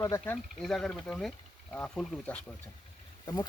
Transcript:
দেখেন এই জায়গার ভিতরে উনি ফুলকপি চাষ করেছেন। তো মোট।